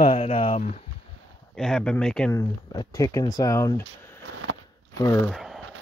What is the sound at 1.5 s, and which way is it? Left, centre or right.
Speech, centre.